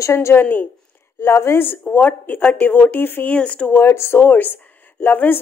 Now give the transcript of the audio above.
Journey. Love is what a devotee feels towards source. Love is